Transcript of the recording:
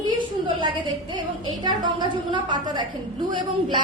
সুন্দর লাগে দেখতে। এবং এইটার গঙ্গা যমুনা পাতা দেখেন, ব্লু এবং ব্ল্যাক।